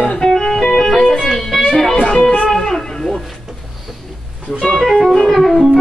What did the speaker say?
Mas assim, em geral da música. Você gostou?